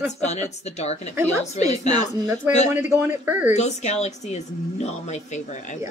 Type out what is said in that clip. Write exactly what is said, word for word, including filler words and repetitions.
It's fun. It's the dark and it feels I love Space really fast. Mountain. That's why I wanted to go on it first. Ghost Galaxy is not my favorite. I Yeah.